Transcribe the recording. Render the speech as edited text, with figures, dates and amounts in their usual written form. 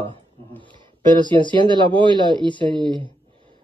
Pero si enciende la boila y se.